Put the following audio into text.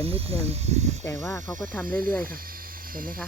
นิดนึง แต่ว่าเขาก็ทำเรื่อยๆค่ะ เห็นไหมคะ